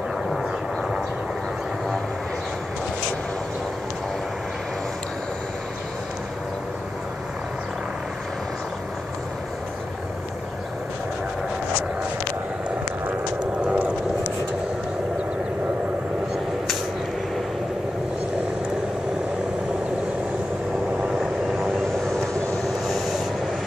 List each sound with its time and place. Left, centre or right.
13.6 s vehicle: right
22.8 s train: centre